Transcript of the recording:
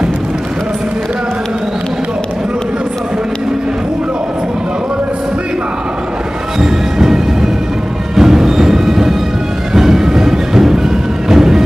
De los integrantes del conjunto Gloriosa Bolín 1, Fundadores Lima.